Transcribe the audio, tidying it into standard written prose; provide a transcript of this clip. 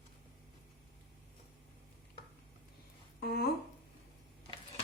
Un.